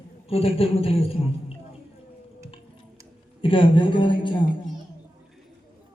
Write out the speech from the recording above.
కృతజ్ఞతలు తెలియజేస్తున్నాను. ఇక వేదిక మీద ఇచ్చిన.